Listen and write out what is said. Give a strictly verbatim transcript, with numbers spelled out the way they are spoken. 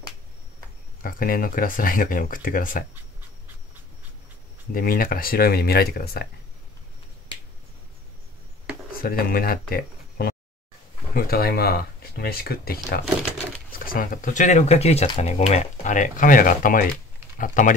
学年のクラスラインとかに送ってください。で、みんなから白い目で見られてください。それでも胸張って、この、ただいま、ちょっと飯食ってきた。つかさ、なんか途中で録画切れちゃったね。ごめん。あれ、カメラが温まり、温まり。